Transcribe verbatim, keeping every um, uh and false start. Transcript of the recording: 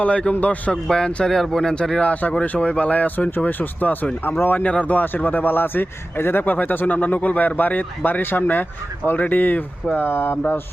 আলাইকুম দর্শক বায়ানচারি আর বোনানচারিরা, আশা করি সবাই ভালাই আছেন, সবাই সুস্থ আছেন। আমরাও অন্যের দোয়া আশীর্বাদে ভালো আছি। এই যে দেখবার পাইতাছুন, আমরা নকুল ভাইয়ের বাড়ির বাড়ির সামনে অলরেডি আমরা।